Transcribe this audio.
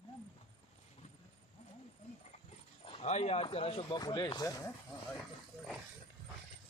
હા, એ અત્યારે અશોક બાપુ લે છે.